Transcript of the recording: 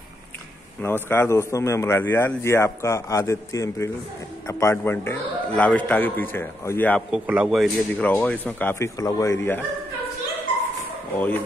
नमस्कार दोस्तों, मैं मुरारीलाल जी, आपका आदित्य इंपीरियल अपार्टमेंट है लाविस्टा के पीछे है और ये आपको खुला हुआ एरिया दिख रहा होगा। इसमें काफ़ी खुला हुआ एरिया है और ये।